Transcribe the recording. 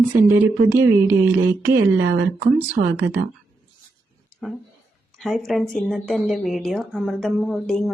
എന്റെ ഒരു പുതിയ വീഡിയോയിലേക്ക് എല്ലാവർക്കും സ്വാഗതം. ഹായ് ഫ്രണ്ട്സ്, ഇന്നത്തെ എന്റെ വീഡിയോ അമൃതം പൊടിയും.